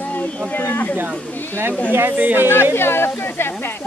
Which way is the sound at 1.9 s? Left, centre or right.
Right.